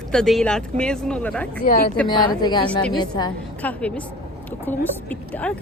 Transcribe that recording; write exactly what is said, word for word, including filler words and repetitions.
Da değil artık, mezun olarak. Ziyarete İlk defa miyarete gelmem içtiğimiz yeter. Kahvemiz, okulumuz bitti.